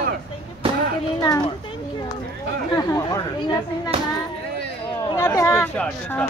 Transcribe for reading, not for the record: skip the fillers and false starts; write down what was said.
Thank you, Ninang. Ingat, Ninang, ha. Ingat, ha.